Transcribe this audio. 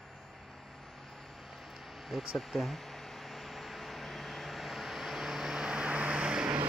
देख सकते हैं।